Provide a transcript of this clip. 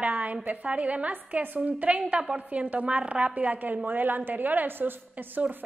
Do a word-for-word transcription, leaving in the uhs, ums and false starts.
Empezar y demás, que es un treinta por ciento más rápida que el modelo anterior, el Surf.